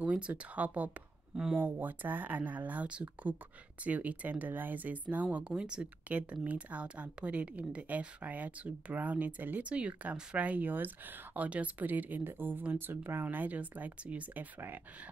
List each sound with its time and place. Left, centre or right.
0.0 s speech: right
5.4 s speech: centre
6.1 s speech: right
12.2 s speech: right
13.2 s speech: right